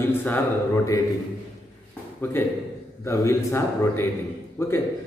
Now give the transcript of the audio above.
Wheels are rotating. Okay, the wheels are rotating. Okay.